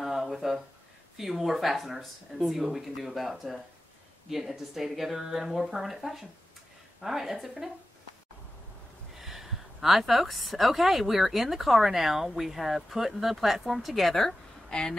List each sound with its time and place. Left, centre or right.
0.0 s a sound: centre
1.1 s a woman's voice: centre
9.2 s a woman's voice: centre
14.7 s speech: centre